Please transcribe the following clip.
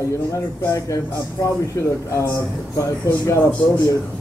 You know, matter of fact, I probably should have got up earlier.